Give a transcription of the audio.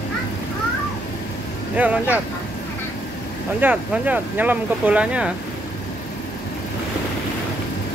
Ayo loncat. Loncat, loncat, nyelam ke bolanya.